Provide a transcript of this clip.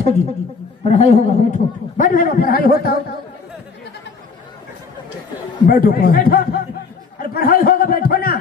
जी, पढ़ाई होगा, बैठो बैठ भाई, पढ़ाई होता हो। बैठो बैठो, अरे पढ़ाई होगा, बैठो ना।